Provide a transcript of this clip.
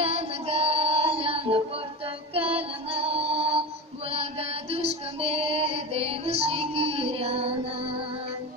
Галяна, портокаляна, благадушка медена шикиряна.